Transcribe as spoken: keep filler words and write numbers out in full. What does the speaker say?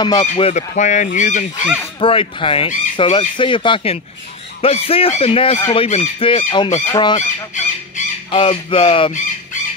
Come up with a plan using some spray paint. So let's see if I can, let's see if the nest will even fit on the front of the